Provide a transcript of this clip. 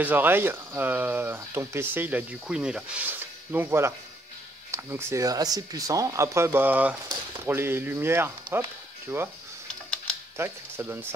Les oreilles, ton PC il a du couiner là. Donc voilà. Donc c'est assez puissant. Après, bah, pour les lumières, hop, tu vois, tac, ça donne ça.